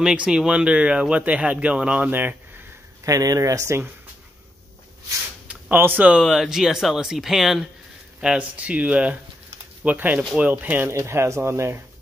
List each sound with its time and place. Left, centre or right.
0.0 s speech: centre; by 2.3 s right
3.1 s speech: right
5.8 s speech: right
6.2 s speech: centre
8.2 s speech: centre
10.9 s speech: right